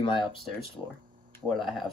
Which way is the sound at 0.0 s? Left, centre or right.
Left.